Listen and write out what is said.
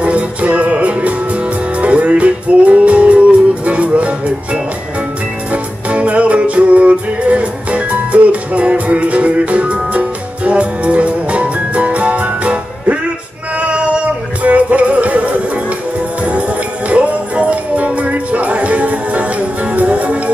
Time, waiting for the right time. Now that you're near, the time is here at last. It's now or never, the only time.